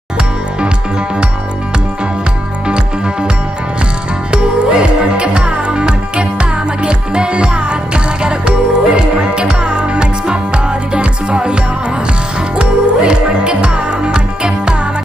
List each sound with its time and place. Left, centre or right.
4.3 s music: right
12.5 s music: right